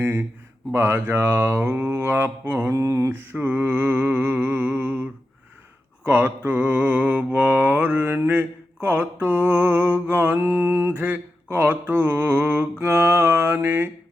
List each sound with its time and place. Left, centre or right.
0.0 s a sound: right
0.7 s mantra: right
2.6 s mantra: right
6.1 s mantra: right